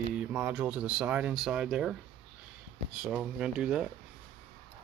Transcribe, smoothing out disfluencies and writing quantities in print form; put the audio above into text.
The module to the side inside there. So I'm going to do that.